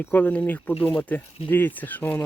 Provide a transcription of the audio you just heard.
Ніколи не міг подумати. Дивіться, що воно.